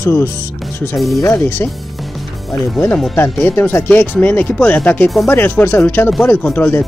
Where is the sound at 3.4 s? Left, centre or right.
Left.